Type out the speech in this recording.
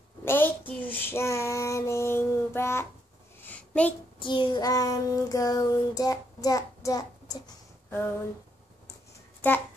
Make you shining bright. Make you I'm going da da da da oh da.